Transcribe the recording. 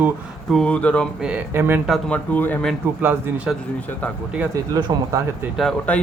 2 ধরো এমএনটা তোমার 2 Mn 2+ জিনিসটা থাকবো, ঠিক আছে? এটা হলো সমতার ক্ষেত্রে, এটা ওটাই।